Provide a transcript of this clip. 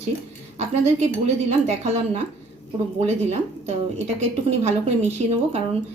আপনাদেরকে বলে দিলাম, দেখালাম না, পুরো বলে দিলাম। তো এটাকে একটুখানি ভালো করে মিশিয়ে নেবো, কারণ